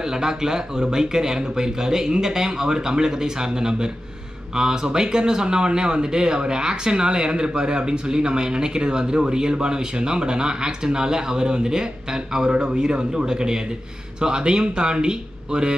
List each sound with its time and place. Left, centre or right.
0.0 s speech: centre